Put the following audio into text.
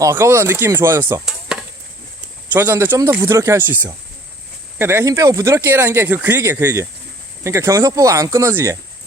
아까보다 느낌이 좋아졌어. 좋아졌는데 좀 더 부드럽게 할 수 있어. 그러니까 내가 힘 빼고 부드럽게 해라는 게 그 얘기야, 그 얘기. 그러니까 경석보가 안 끊어지게.